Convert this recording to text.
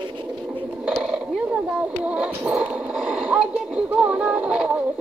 You can go if you want. I'll get you going on the other.